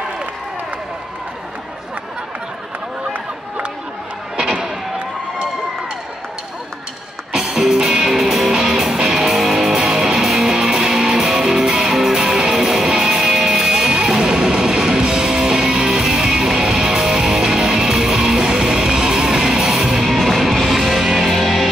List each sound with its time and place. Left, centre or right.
7.3 s music: centre
9.4 s music: centre; by 11.2 s right
11.3 s music: centre
13.7 s music: right
20.1 s music: centre